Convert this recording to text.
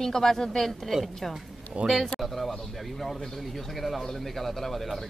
Cinco pasos del trecho. Del Calatrava, donde había una orden religiosa que era la orden de Calatrava, de la.